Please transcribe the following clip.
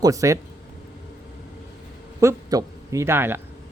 กดเซต ปุ๊บจบทีนี้ได้ละ